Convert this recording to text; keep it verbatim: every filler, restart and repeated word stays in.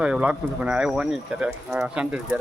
એવું લાગતું હતું, પણ આવ્યો નહીં અત્યારે. શાંતિ.